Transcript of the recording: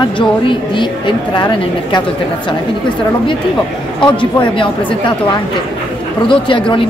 Maggiori di entrare nel mercato internazionale. Quindi questo era l'obiettivo. Oggi poi abbiamo presentato anche prodotti agroalimentari.